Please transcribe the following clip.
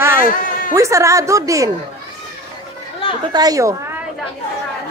Uy, sarado din. Ito tayo.